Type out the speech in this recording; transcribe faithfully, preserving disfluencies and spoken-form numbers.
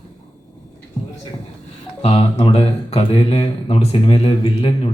ആ, നമ്മുടെ കഥയിലെ, നമ്മുടെ സിനിമയിലെ വില്ലൻ.